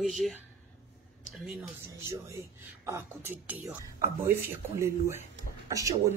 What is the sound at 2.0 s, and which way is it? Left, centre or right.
Speech, centre.